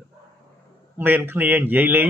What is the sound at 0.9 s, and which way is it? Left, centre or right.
Speech, right.